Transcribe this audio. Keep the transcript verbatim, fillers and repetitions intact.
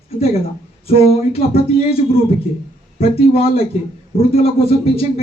అంతే కదా. సో ఇట్లా ప్రతి ఏజ్ గ్రూప్కి, ప్రతి వాళ్ళకి, వృద్ధుల కోసం పెన్షన్.